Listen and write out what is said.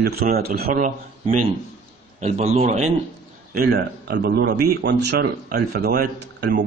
الإلكترونات الحرة من البلورة N إلى البلورة P وانتشار الفجوات الموجبة.